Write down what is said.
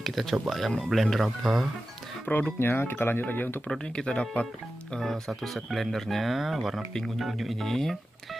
Kita coba ya mau blender apa. Produknya kita lanjut lagi. Untuk produknya kita dapat satu set blendernya warna pink unyu-unyu ini.